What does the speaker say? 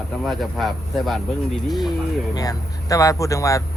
นำว่าเจ้าภาพใส่บ้านเบิ่งดีๆ แม่นแต่ว่าพูดถึงว่า